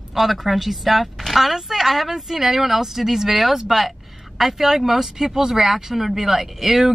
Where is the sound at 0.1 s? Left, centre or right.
Centre.